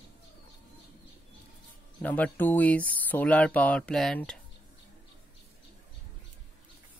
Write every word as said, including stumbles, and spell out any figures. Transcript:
Number two is solar power plant.